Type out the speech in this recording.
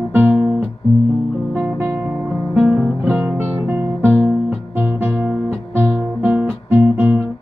(no speech)